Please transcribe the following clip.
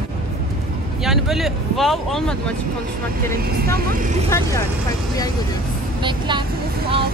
Yani böyle wow olmadım açık konuşmak gerekirse ama güzel yani. Farklı bir yer görüyoruz. Beklentinizin.